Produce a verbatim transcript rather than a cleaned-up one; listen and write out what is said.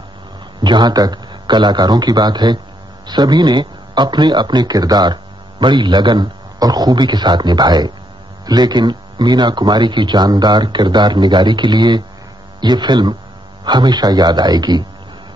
जहां तक कलाकारों की बात है, सभी ने अपने अपने किरदार बड़ी लगन और खूबी के साथ निभाए, लेकिन मीना कुमारी की जानदार किरदार निगारी के लिए ये फिल्म हमेशा याद आएगी।